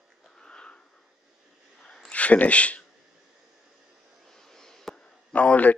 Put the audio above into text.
Finish. Now let